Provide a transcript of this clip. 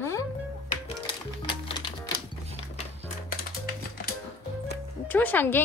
長ちゃん元